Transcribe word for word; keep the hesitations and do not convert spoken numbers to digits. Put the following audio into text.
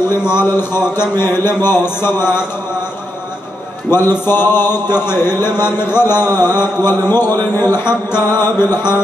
على الخاتم لما سبق والفاتح لمن غلق والمعلن الحق بالحق.